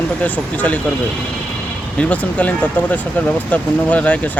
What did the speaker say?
শক্তিশালী করবে। নির্বাচনকালীন তত্ত্বাবধায়ক সরকার ব্যবস্থা পুনর্বহালের রায়কে।